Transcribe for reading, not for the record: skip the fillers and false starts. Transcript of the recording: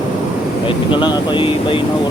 Ay, teka lang, ako ay bayin.